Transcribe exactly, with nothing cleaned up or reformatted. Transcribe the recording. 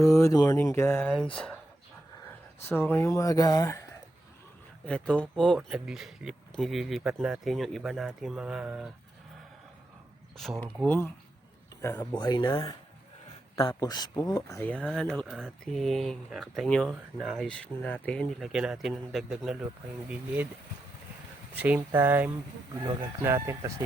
Good morning, guys. So ngayong umaga, eto po, naglilip, nililipat natin yung iba nating mga sorghum na buhay na. Tapos po, ayan ang ating, nakita nyo, naayos na natin, nilagyan natin ng dagdag na lupa yung gilid. Same time, binugag natin, tapos.